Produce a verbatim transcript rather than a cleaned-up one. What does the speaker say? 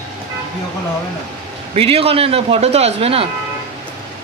Video call হবে না? Video কলে ফটো তো আসবে না।